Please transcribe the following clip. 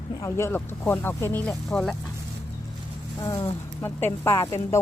ไม่เอาเยอะหรอกทุกคนเอาแค่นี้แหละพอละ เออ มันเต็มป่าเต็มดง